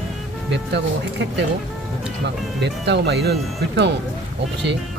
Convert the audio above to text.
맵다고 헥헥대고 막 맵다고 막 이런 불평 없이.